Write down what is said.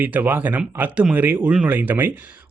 குறித்த வாகனம் அத்துமீறி உள்நுழைந்தமை.